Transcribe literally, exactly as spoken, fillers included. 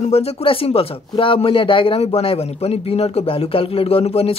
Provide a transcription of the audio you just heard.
गर्नुपर्ने कुरा सिम्पल छ। कुरा मैले यहाँ डायग्रामै बनाएँ भने पनि बी नटको भ्यालु क्यालकुलेट गर्नुपर्ने।